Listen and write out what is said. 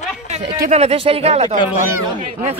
Κοίτα να δεις, θέλει γάλα τώρα. Ναι.